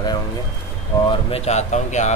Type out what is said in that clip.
गए होंगे। और मैं चाहता हूँ कि आप।